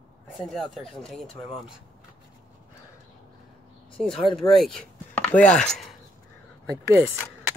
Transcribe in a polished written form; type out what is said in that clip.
I sent it out there because I'm taking it to my mom's. This thing's hard to break. But yeah, like this.